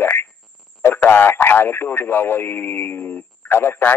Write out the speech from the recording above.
Horta xaaladooduba way adag tahay.